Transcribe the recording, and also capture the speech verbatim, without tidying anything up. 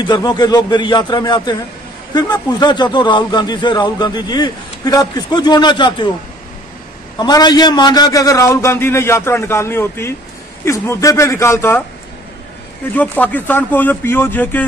धर्मों के लोग मेरी यात्रा में आते हैं। फिर मैं पूछना चाहता हूं राहुल गांधी से, राहुल गांधी जी, फिर आप किसको जोड़ना चाहते हो? हमारा यह मानना है कि अगर राहुल गांधी ने यात्रा निकालनी होती, इस मुद्दे पे निकालता कि जो पाकिस्तान को ये पीओजे के।